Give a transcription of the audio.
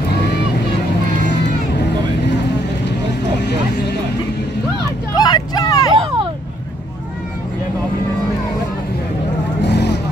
Go on, Jay!